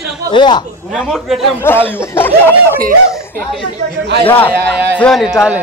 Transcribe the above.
Yeah. Umeamua tuletee mchawi huku. Yeah. Hiyo ni talent.